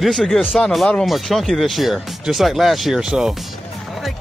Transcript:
This is a good sign. A lot of them are chunky this year, just like last year, so.